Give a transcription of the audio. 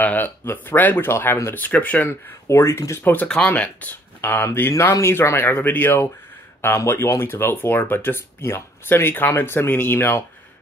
the thread, which I'll have in the description, or you can just post a comment. The nominees are on my other video, what you all need to vote for, but just, you know, send me a comment, send me an email.